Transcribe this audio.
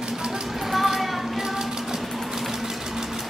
와줘서 고마워요. 안녕.